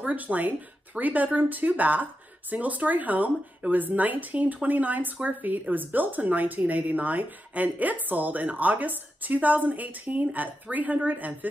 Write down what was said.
Bridge Lane, 3-bedroom, 2-bath, single-story home. It was 1929 square feet. It was built in 1989 and it sold in August 2018 at $350,000.